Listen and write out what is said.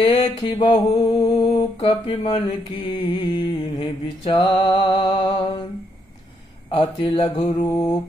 देखि बहु कपि मन कीन्ह विचार। अति लघु रूप।